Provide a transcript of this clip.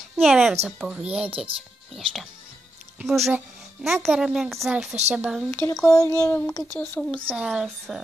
Nie wiem, co powiedzieć jeszcze. Może nagram, jak z elfy się bawię, tylko nie wiem, gdzie są zelfy.